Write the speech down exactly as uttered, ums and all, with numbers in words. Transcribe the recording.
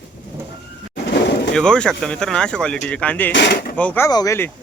हे बघू शकता मित्रांनो, अशा क्वालिटीचे कांदे. भाऊ, काय भाव गेले?